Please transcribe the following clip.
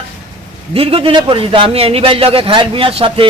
দীর্ঘদিনে পরিচিত। আমি এনিবাইর লগে খায়ের ভূঁইয়ার সাথে।